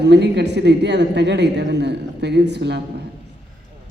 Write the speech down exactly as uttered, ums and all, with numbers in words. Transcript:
ಮನೆ ಕಟ್ಸಿದೈತಿ, ಅದು ತಗಡೈತಿ, ಅದನ್ನು ತೆಗೆದು ಸುಲಾಪ.